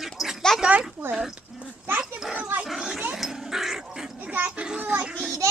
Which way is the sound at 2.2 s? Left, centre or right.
Centre.